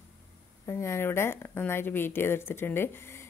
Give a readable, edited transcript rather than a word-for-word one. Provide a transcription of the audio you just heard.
അപ്പം ഞാനിവിടെ നന്നായിട്ട് ബീറ്റ് ചെയ്തെടുത്തിട്ടുണ്ട്.